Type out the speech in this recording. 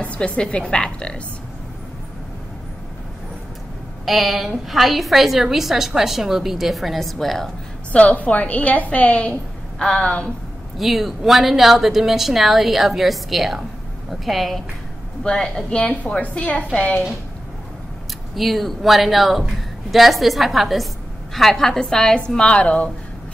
Specific factors. And how you phrase your research question will be different as well. So for an EFA, you want to know the dimensionality of your scale, okay? But again, for CFA, you want to know, does this hypothesized model